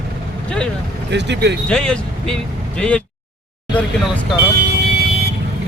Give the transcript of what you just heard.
జై ఎస్డిపిఐ. జై ఎస్పి, జై. అందరికీ నమస్కారం.